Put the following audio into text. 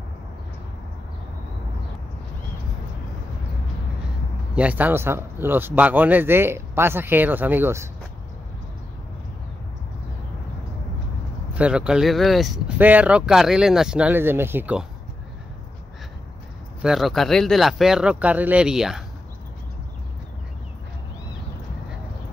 Ya están los vagones de pasajeros, amigos. Ferrocarriles Nacionales de México. Ferrocarril de la Ferrocarrilería.